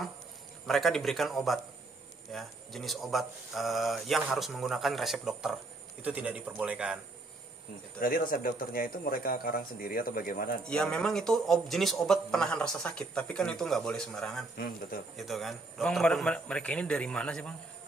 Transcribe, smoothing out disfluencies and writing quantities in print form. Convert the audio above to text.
Mereka diberikan obat, ya, jenis obat yang harus menggunakan resep dokter, itu tidak diperbolehkan. Gitu. Berarti resep dokternya itu mereka karang sendiri atau bagaimana? Ya memang itu jenis obat penahan rasa sakit, tapi kan itu nggak boleh sembarangan. Betul. Gitu kan. Bang, mereka ini dari mana sih, Bang?